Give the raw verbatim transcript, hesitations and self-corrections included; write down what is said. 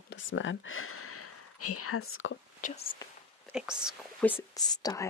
Marvellous man. He has got just exquisite style.